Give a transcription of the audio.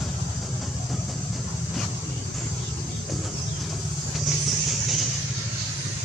(no speech)